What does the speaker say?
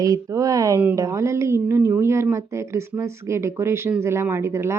ಇತ್ತು. ಆ್ಯಂಡ್ ಮಾಲಲ್ಲಿ ಇನ್ನೂ new year ಮತ್ತು ಕ್ರಿಸ್ಮಸ್ಗೆ ಡೆಕೋರೇಷನ್ಸ್ ಎಲ್ಲ ಮಾಡಿದ್ರಲ್ಲ.